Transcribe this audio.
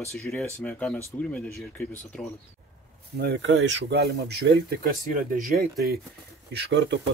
Pasižiūrėsime, ką mes turime dėžėje ir kaip jis atrodo. Na ir ką, aišku, galim apžvelgti, kas yra dėžėj, tai iš karto.